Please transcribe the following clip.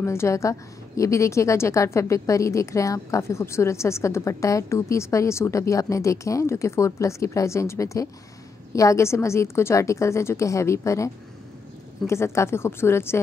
मिल जाएगा। ये भी देखिएगा, जैकार्ड फैब्रिक पर ही देख रहे हैं आप, काफ़ी खूबसूरत सा इसका दुपट्टा है। 2 पीस पर ये सूट अभी आपने देखे हैं जो कि 4+ की प्राइस रेंज में थे। ये आगे से मज़ीद कुछ आर्टिकल्स हैं जो कि हैवी पर हैं, इनके साथ काफ़ी खूबसूरत से।